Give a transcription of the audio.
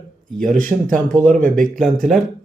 Yarışın tempoları ve beklentiler.